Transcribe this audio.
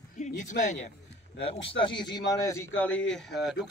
Nicméně, už staří Římané říkali, dux.